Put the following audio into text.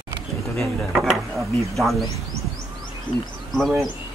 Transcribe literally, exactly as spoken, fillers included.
ไอ้ตัวเนี้ยอยู่ไหน อ่ะอ่ะบีบดันเลย บีบไม่ไม่